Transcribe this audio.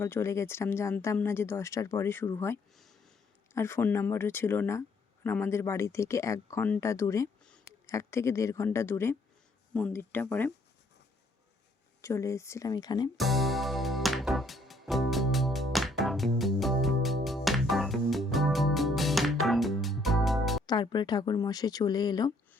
চলে গেছিলাম, জানতাম না যে 10টার পরে শুরু হয়, আর ফোন নাম্বারও ছিল না। আমাদের বাড়ি থেকে 1 ঘন্টা দূরে, 1 থেকে 1.5 ঘন্টা দূরে মন্দিরটা। পরে চলে এসেছিলাম এখানে। তারপরে ঠাকুর মশাই চলে এলো।